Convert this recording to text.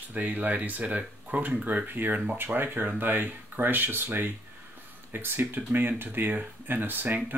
The ladies at a quilting group here in Motueka, and they graciously accepted me into their inner sanctum.